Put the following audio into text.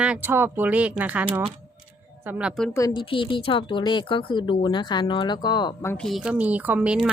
ากชอบตัวเลขนะคะเนาะ สำหรับเพื่อนๆที่พี่ที่ชอบตัวเลขก็คือดูนะคะเนาะแล้วก็บางทีก็มีคอมเมนต์มา